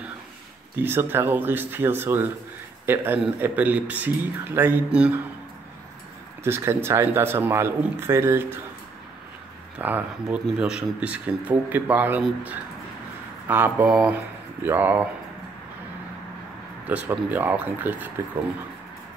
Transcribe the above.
Dieser Terrorist hier soll an Epilepsie leiden. Das kann sein, dass er mal umfällt. Da wurden wir schon ein bisschen vorgewarnt. Aber ja, das werden wir auch in den Griff bekommen.